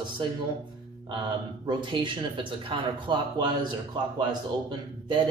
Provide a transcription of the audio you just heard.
The signal, rotation if it's a counterclockwise or clockwise to open, dead